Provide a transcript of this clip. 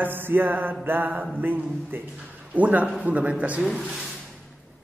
Desgraciadamente, una fundamentación.